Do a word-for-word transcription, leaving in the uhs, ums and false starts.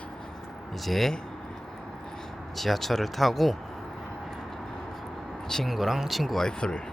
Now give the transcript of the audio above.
이제 지하철을 타고 친구랑 친구 와이프를.